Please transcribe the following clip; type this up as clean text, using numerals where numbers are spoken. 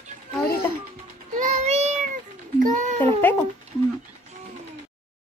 Ahorita. La ¿Te las pego? No.